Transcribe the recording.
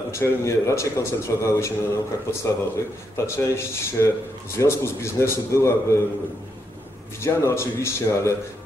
Uczelnie raczej koncentrowały się na naukach podstawowych. Ta część w związku z biznesu była widziana oczywiście, ale